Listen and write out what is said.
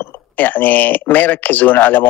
يعني ما يركزون على.